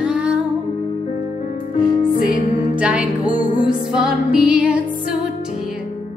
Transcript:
Sind ein Gruß von mir zu dir.